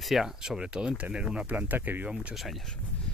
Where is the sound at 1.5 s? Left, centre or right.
Right.